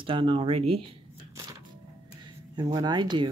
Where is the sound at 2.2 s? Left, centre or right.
Centre.